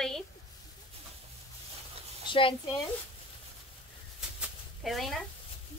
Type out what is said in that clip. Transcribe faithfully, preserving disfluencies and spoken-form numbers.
Trenton. Kaylina.